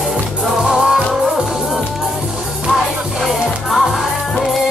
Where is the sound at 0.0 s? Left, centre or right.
Centre.